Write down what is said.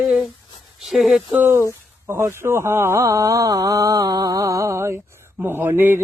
সে তো অসহায়। মোহনের।